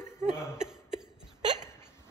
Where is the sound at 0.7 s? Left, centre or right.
Centre.